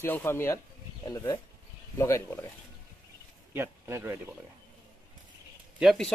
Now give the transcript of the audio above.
অংশ আমি ইয়াত এনেদৰে লগাই দিব লাগে, ইয়াত এনেদৰে দিব লাগে। ইয়াৰ পিছত।